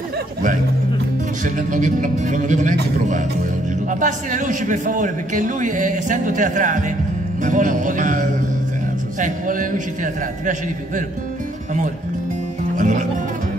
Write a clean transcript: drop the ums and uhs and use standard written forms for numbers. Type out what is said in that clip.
Vai. Se non avevo neanche provato oggi. Abbassi le luci per favore, perché lui, essendo teatrale, vuole un po' di... Ecco, vuole le luci teatrali, ti piace di più, vero? Amore. Allora.